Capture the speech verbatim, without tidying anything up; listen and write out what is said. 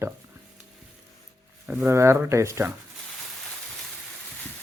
അത് വേറൊരു ടേസ്റ്റാണ്.